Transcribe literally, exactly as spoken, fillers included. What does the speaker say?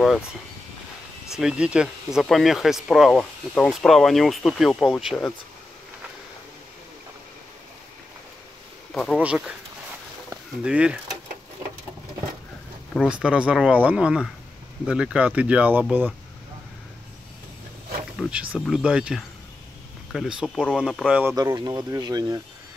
Следите за помехой справа. Это он справа не уступил, получается. Порожек. Дверь просто разорвала. Но она далека от идеала была. Короче, соблюдайте. Колесо порвано, правила дорожного движения.